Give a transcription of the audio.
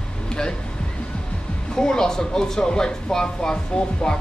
Okay? Call us on 0208 554.